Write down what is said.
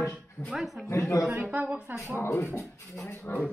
Ouais, ça va. J'arrive pas à voir ça quoi. Ah oui. Ah oui.